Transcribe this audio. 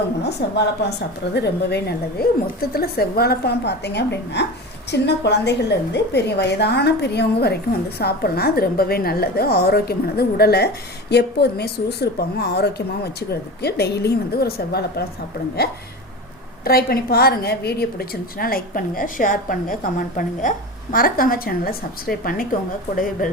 செவ்வாழைப்பழம் சாப்பிட்றது ரொம்பவே நல்லது. மொத்தத்தில் செவ்வாழைப்பழம் பார்த்தீங்க அப்படின்னா சின்ன குழந்தைகள்லேருந்து பெரிய வயதான பெரியவங்க வரைக்கும் வந்து சாப்பிட்லாம். அது ரொம்பவே நல்லது, ஆரோக்கியமானது. உடலை எப்போதுமே சுறுசுறுப்பாகவும் ஆரோக்கியமாகவும் வச்சுக்கிறதுக்கு டெய்லியும் வந்து ஒரு செவ்வாழைப்பழம் சாப்பிடுங்க. ட்ரை பண்ணி பாருங்கள். வீடியோ பிடிச்சிருந்துச்சுன்னா லைக் பண்ணுங்கள், ஷேர் பண்ணுங்கள், கமெண்ட் பண்ணுங்கள். மறக்காமல் சேனலை சப்ஸ்கிரைப் பண்ணிக்கோங்க. கூடவே பெல்.